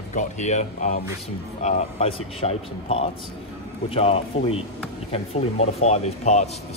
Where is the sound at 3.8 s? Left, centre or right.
Left.